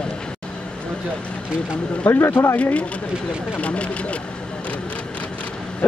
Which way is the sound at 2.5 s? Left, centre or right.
Left.